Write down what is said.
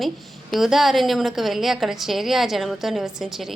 యూదా అరణ్యమునకు వెళ్ళి అక్కడ చేరి ఆ జనముతో నివసించిరి.